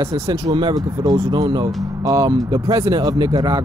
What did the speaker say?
That's in Central America, for those who don't know. The president of Nicaragua.